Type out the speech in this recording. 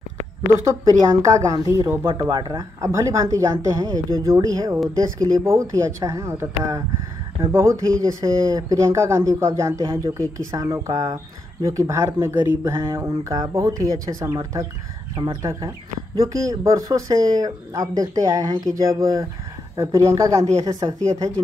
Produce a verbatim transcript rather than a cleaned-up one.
दोस्तों प्रियंका गांधी, रॉबर्ट वाड्रा, आप भली भांति जानते हैं ये जो जोड़ी है वो देश के लिए बहुत ही अच्छा है और तथा बहुत ही, जैसे प्रियंका गांधी को आप जानते हैं जो कि किसानों का, जो कि भारत में गरीब हैं उनका बहुत ही अच्छे समर्थक समर्थक हैं, जो कि बरसों से आप देखते आए हैं कि जब प्रियंका गांधी ऐसे शख्सियत है।